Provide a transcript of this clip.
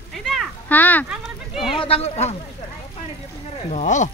ହଁ। ହଁ, ତାଙ୍କୁ, ହଁ। ଭଲ।